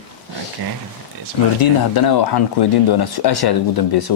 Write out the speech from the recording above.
Okay. Nuurdiin, haddana waxaan ku weydiin doonaa su-aashaada ugu dambeysa.